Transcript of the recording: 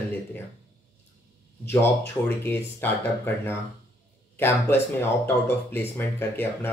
लेते हैं। जॉब छोड़ के स्टार्टअप करना, कैंपस में opt out of placement करके अपना।